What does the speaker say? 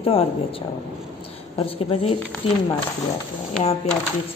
तो और भी अच्छा होगा। और उसके बाद ये 3 मास्क भी आते हैं, यहाँ पे आप देख।